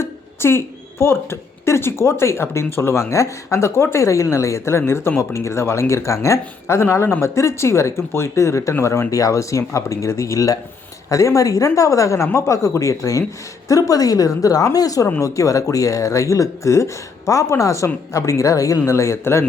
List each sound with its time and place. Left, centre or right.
0.0 s a woman's voice: left